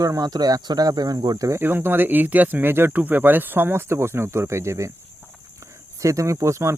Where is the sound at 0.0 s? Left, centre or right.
Right.